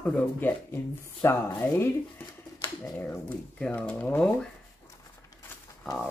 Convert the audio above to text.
Go get inside. There we go. All